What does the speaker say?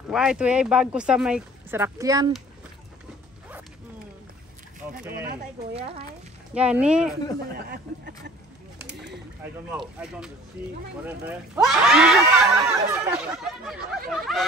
Why, ito ay bag ko sa may sarakyan. Okay. Gani. I don't know. I don't see whatever.